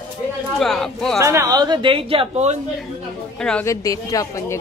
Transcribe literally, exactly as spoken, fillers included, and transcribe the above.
Gwapo ah. Sana all the date Japon. Ano, good date Japan.